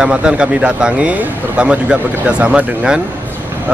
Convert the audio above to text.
Kecamatan kami datangi, terutama juga bekerja sama dengan